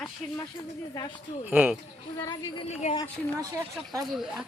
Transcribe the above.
আশ্বিন মাসে যদি যাস তুই, পূজার আগে গেলি গে আশ্বিন মাসে এক সপ্তাহ।